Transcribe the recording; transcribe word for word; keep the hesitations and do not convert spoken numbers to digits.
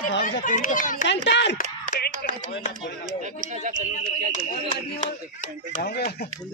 Centre.